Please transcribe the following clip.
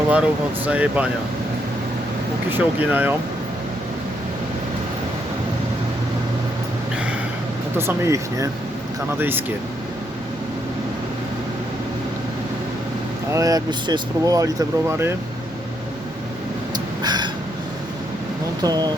Browarów od zajebania. Póki się uginają. No to są ich, nie? Kanadyjskie. Ale jakbyście spróbowali te browary, no to